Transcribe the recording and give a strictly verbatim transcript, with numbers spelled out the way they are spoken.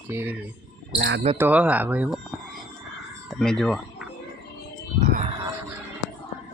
કે લાગે તો આવે એવો. તમે જુઓ. હા.